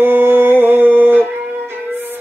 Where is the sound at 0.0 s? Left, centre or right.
Right.